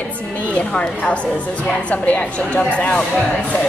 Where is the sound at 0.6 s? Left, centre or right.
Centre.